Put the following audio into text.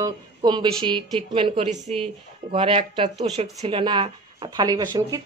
কম বেশি ট্রিটমেন্ট করেছি, ঘরে একটা তোষক ছিল না, থালি বাসন।